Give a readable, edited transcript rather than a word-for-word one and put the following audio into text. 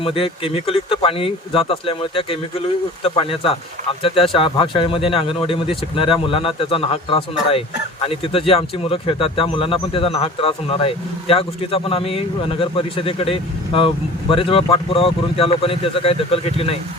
मध्ये केमिकलयुक्त पाणी जात असल्यामुळे त्या केमिकलयुक्त पाण्याचा आमच्या त्या भागशाळेमध्ये आणि अंगणवाडीमध्ये शिकणाऱ्या मुलांना त्याचा नाहक त्रास होणार आहे आणि तिथं जे आमची मुलं खेळतात त्या मुलांना पण त्याचा नाहक त्रास होणार आहे. त्या गोष्टीचा पण आम्ही नगर परिषदेकडे बरेच वेळा पाठपुरावा करून त्या लोकांनी त्याचं काही दखल घेतली नाही.